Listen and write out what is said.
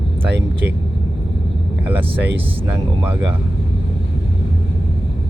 Time check, alas 6 ng umaga.